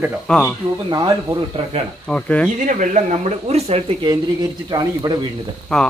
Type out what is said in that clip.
ഈ ട്യൂബ് 4 പുറം ഇട്ടിറക്കാണ്. ഇതിന് വെള്ളം നമ്മൾ ഒരു സ്ഥലത്ത് കേന്ദ്രീകരിച്ചിട്ടാണ് ഇവിടെ വീഴുന്നത്.